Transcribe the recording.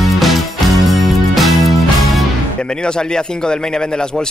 Bienvenidos al día 5 del Main Event de las World.